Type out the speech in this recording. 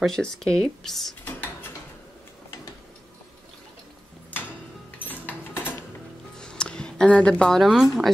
Crochet Scapes. And at the bottom, I